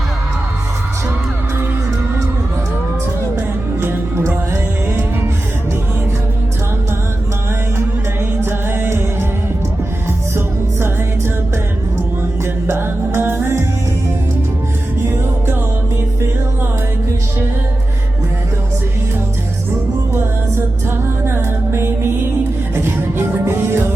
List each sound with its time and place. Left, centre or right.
3.3 s music: right
7.8 s music: right
10.3 s music: right
12.6 s music: right
21.2 s music: right